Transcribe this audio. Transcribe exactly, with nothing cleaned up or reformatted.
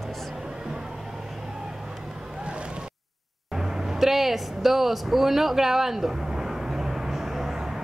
tres, dos, uno, grabando.